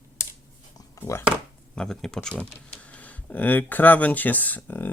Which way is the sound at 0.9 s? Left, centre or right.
Left.